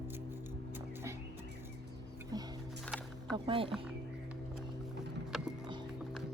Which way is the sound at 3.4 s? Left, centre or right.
Centre.